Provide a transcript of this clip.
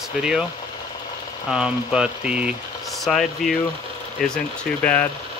Video, but the side view isn't too bad.